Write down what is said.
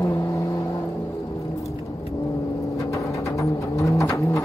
(no speech)